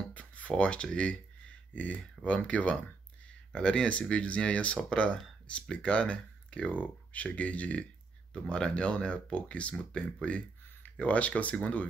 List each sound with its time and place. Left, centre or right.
0.1 s a sound: left
0.8 s speech: centre
1.7 s speech: left